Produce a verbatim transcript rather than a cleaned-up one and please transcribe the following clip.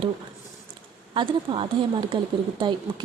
అదనపు ఆదాయ మార్గాలు పెరుగుతాయి. ముఖ్య.